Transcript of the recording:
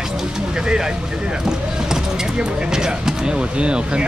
哎，我今天有看。